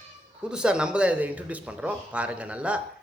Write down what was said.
புதுசாக நம்ம தான் இதை இன்ட்ரடியூஸ் பண்ணுறோம். பாருங்கள் நல்லா.